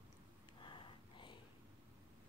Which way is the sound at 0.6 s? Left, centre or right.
Centre.